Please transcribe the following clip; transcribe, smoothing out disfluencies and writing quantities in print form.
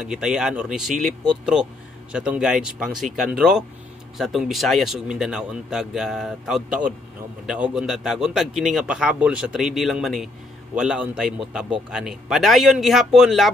Gitayaan or nisilip otro sa atong guides pang second draw sa atong Visayas ug Mindanao untag taod-taod, no, modaog unta tag untag kini nga pahabol sa 3D lang man ni, wala untay motabok ani. Padayon gihapon.